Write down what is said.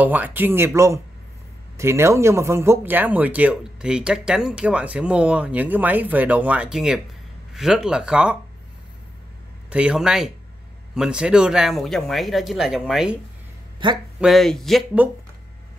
Đồ họa chuyên nghiệp luôn. Thì nếu như mà phân khúc giá 10 triệu thì chắc chắn các bạn sẽ mua những cái máy về đồ họa chuyên nghiệp rất là khó. Thì hôm nay mình sẽ đưa ra một dòng máy, đó chính là dòng máy HP ZBook.